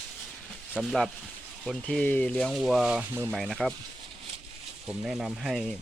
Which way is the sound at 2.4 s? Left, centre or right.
Centre.